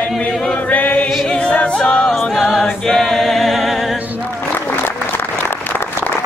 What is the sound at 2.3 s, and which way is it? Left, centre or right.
Choir, centre.